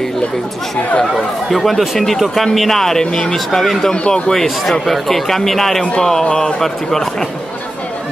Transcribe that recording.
Il 25 agosto. Io quando ho sentito camminare mi spaventa un po' questo, perché camminare è un po' particolare.